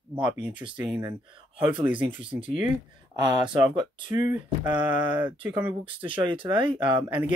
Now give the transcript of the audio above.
might be interesting and hopefully is interesting to you. So I've got two comic books to show you today. And again,